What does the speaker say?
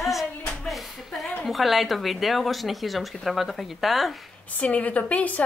Μου χαλάει το βίντεο, εγώ συνεχίζω όμως και τραβάω τα φαγητά. Συνειδητοποίησα.